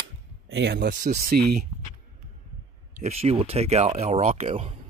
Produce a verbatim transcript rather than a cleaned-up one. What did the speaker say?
And let's just see if she will take out El Rocco.